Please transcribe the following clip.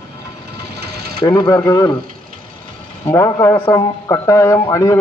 எண்ணி பார்க்கையில் முகக்கவசம் கட்டாயம் அணிய.